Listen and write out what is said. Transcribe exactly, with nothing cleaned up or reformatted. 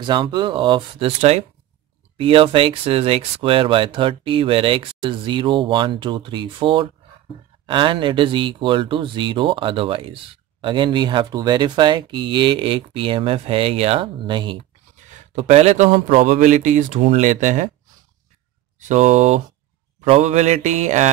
Example of this type, P of x is x square by thirty, where x is zero, one, two, three, four and it is equal to zero otherwise. Again we have to verify कि ये एक P M F है या नहीं। तो पहले तो हम probabilities ढूंढ लेते हैं। So probability.